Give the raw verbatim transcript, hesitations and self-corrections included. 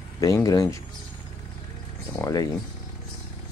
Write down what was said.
Bem grande. Então olha aí.